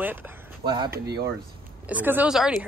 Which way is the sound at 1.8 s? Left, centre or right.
Centre.